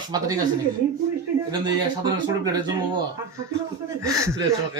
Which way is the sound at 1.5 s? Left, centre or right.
Centre.